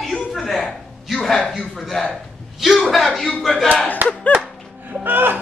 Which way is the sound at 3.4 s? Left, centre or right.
Centre.